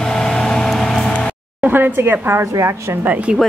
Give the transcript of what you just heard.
I wanted to get Power's reaction, but he was